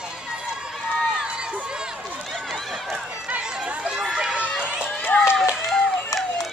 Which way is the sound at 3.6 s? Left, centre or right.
Right.